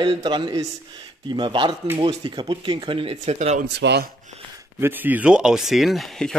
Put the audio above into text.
Dran ist, die man warten muss, die kaputt gehen können etc. Und zwar wird sie so aussehen. Ich